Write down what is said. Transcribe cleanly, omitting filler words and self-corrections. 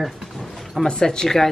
I'm gonna set you guys.